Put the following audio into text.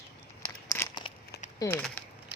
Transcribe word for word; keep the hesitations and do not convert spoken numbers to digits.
อืม